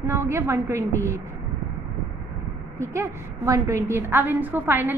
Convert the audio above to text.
कितना हो गया? 128, ठीक है, 128। अब इसको फाइनल।